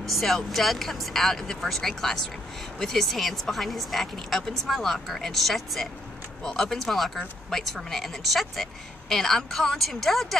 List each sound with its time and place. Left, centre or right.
0.0 s speech: centre